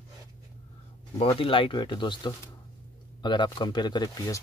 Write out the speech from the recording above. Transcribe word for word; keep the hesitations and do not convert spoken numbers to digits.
बहुत ही light weight है दोस्तों, अगर आप कंपेयर करें पी एस।